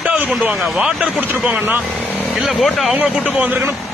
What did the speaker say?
கொண்டு வாங்க, வாட்டர் கொடுத்துட்டு போங்கன்னா இல்ல போட்டை அவங்க கூட்டு போக வந்திருக்குன்னு.